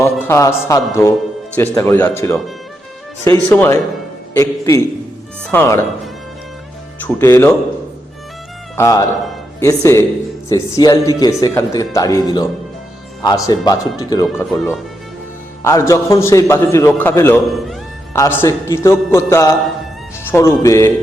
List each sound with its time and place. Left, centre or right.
0.0 s speech: centre
3.5 s speech: centre
7.0 s speech: centre
8.7 s speech: centre